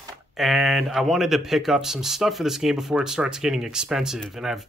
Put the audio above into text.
And I wanted to pick up some stuff for this game before it starts getting expensive. And I've